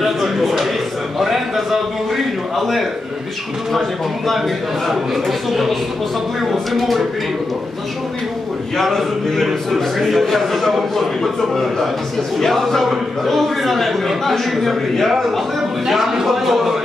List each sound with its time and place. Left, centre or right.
0.0 s a sound: centre
1.2 s a man's voice: centre
4.8 s a man's voice: centre
8.7 s a man's voice: centre
12.4 s a man's voice: centre